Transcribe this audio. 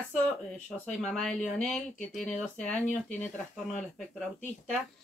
Yo soy mamá de Leonel, que tiene 12 años, tiene trastorno del espectro autista.